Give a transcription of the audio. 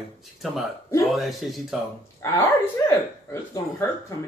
She talking about all that shit she talking. I already said it's gonna hurt coming.